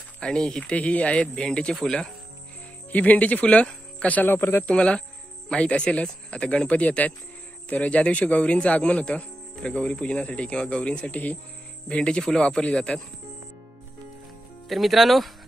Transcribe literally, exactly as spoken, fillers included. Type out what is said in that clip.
आणि इथे ही आहेत भेंडीची फुलं. ही भेंडीची फुलं कशाला वापरतात तुम्हाला माहीत असेलच. आता गणपती येत आहेत, तर ज्या दिवशी गौरींचं आगमन होतं तर गौरी पूजनासाठी किंवा गौरींसाठी ही भेंडीची फुलं वापरली जातात. तर मित्रांनो.